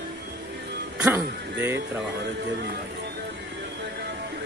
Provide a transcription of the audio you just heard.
De trabajadores de Univalle.